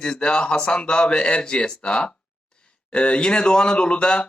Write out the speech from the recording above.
Dağı, Hasan Dağı ve Erciyes Dağı. Yine Doğu Anadolu'da